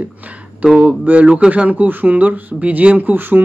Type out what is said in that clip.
তো লোকেশান খুব সুন্দর, বিজিএম খুব সুন্দর।